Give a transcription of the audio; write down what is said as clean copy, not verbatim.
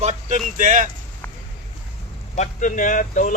Button te develop.